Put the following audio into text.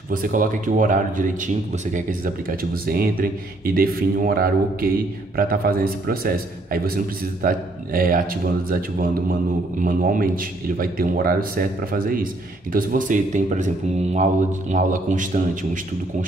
Você coloca aqui o horário direitinho que você quer que esses aplicativos entrem e define um horário ok para estar fazendo esse processo. Aí você não precisa estar ativando ou desativando manualmente, ele vai ter um horário certo para fazer isso. Então, se você tem, por exemplo, uma aula constante, um estudo constante,